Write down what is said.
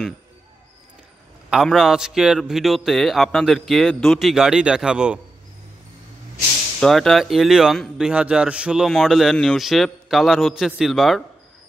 আমরা আজকের ভিডিওতে আপনাদেরকে দুটি গাড়ি দেখাবো। টয়োটা এলিয়ন 2016 মডেলের new shape, colour হচ্ছে সিলভার।